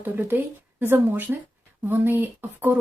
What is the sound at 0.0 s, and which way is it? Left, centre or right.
A woman's voice, right.